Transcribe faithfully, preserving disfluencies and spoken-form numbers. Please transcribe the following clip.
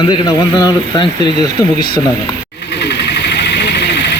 అందరికీ నా వందనాలు, thanks తెలియజేస్తూ ముగిస్తున్నాను.